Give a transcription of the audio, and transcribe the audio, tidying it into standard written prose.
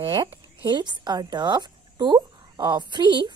Rat helps a dove to free.